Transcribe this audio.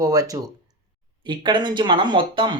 ఇక్కడ నుంచి మనం మొత్తం.